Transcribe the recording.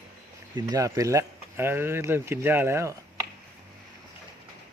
กินหญ้าเป็นแล้วเออเริ่มกินหญ้าแล้ว